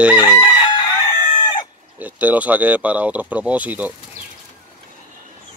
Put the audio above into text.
Este lo saqué para otros propósitos.